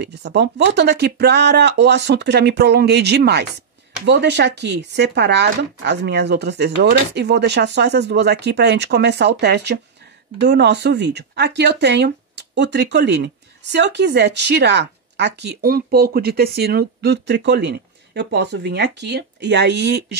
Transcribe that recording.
Tá bom? Voltando aqui para o assunto que eu já me prolonguei demais. Vou deixar aqui separado as minhas outras tesouras e vou deixar só essas duas aqui pra gente começar o teste do nosso vídeo. Aqui eu tenho o tricoline. Se eu quiser tirar aqui um pouco de tecido do tricoline, eu posso vir aqui e aí